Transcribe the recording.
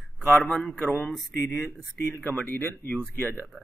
Carbon, Chrome, steel का material use किया जाता है।